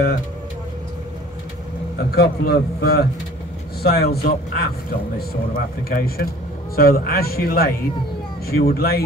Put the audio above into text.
A couple of sails up aft on this sort of application, so that as she laid, she would lay